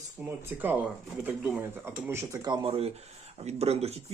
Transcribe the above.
Воно цікаве, ви так думаєте, а тому що це камери від бренду Hikvision.